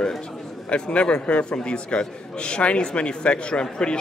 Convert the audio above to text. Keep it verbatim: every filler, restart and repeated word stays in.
I've never heard from these guys. Chinese manufacturer, I'm pretty